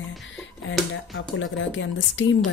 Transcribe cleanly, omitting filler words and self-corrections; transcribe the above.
हैं एंड आपको लग रहा है कि अंदर स्टीम।